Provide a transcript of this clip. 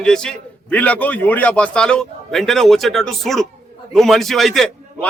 చేసి వీళ్లకు యూరియా బస్తాలు వెంటనే వచ్చేటట్టు చూడు. నువ్వు మనిషి అయితే. నువ్వు.